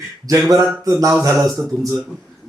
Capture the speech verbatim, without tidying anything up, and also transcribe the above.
जगभरात नाव झालं असतं तुमचं.